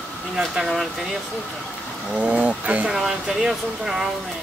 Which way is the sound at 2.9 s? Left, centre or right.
Centre.